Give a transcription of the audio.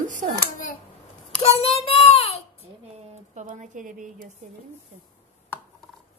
Musun? Evet. Kelebek. Evet. Babana kelebeği gösterir misin?